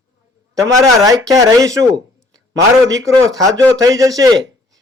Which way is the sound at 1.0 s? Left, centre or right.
Centre.